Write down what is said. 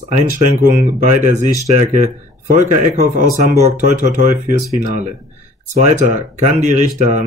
Einschränkungen bei der Sehstärke. Volker Eckhoff aus Hamburg, toi toi toi fürs Finale. Zweiter, Candy Richter.